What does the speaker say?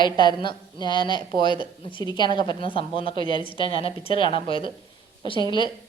ആയിട്ടായിരുന്നു ഞാൻ പോയത്. ചിരിക്കാനൊക്കെ പറ്റുന്ന സംഭവം എന്നൊക്കെ വിചാരിച്ചിട്ടാണ് ഞാൻ പിക്ചർ കാണാൻ പോയത്. പക്ഷേങ്കിൽ.